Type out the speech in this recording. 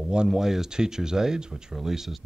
One way is teachers' aides, which releases